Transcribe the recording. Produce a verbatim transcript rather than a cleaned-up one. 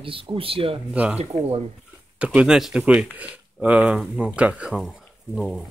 Да. Дискуссия с приколами. Такой, знаете, такой, э, ну как, ну,